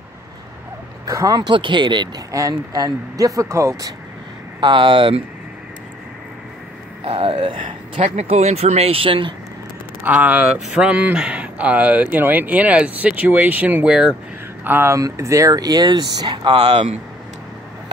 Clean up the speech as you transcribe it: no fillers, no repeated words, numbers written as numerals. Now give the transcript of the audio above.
Complicated and difficult technical information from, you know, in a situation where there is